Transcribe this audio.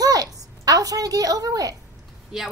Because I was trying to get it over with. Yeah.